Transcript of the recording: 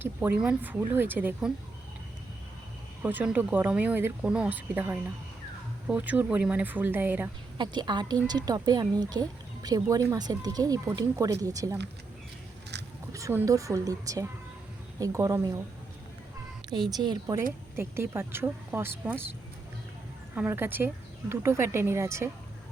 কি পরিমাণ ফুল হয়েছে দেখুন। প্রচণ্ড গরমেও এদের কোনো অসুবিধা হয় না, প্রচুর পরিমাণে ফুল দেয় এরা। একটি 8 ইঞ্চি টপে আমি একে ফেব্রুয়ারি মাসের দিকে রিপোর্টিং করে দিয়েছিলাম। খুব সুন্দর ফুল দিচ্ছে এই গরমেও। এই যে এরপরে দেখতেই পাচ্ছ কসমস, আমার কাছে দুটো প্যাটার্নের আছে।